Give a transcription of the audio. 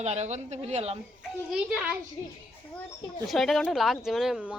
ওখান থেকে ফিরে এলাম। শরীরটা কেমন লাগছে মানে।